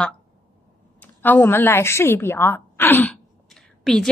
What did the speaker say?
啊，我们来试一笔啊，比较。